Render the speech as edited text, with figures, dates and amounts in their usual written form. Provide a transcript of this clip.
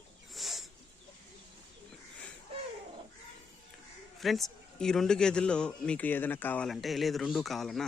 Friends, ఈ రెండు గేదెల్లో మీకు ఏదైనా కావాలంటే, లేదు రెండు కావాలన్నా.